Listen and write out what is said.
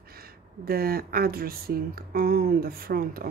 The addressing on the front.